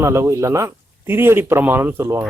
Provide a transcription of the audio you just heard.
அளவு இல்லைன்னா திரியடி பிரமாணம்னு சொல்லுவாங்க.